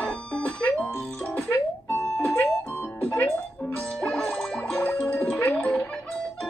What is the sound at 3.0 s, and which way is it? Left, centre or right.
Music, centre.